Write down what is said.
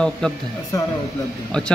उपलब्ध है? सारा उपलब्ध है। अच्छा।